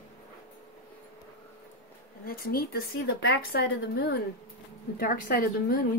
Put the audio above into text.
And it's neat to see the back side of the moon, the dark side of the moon. We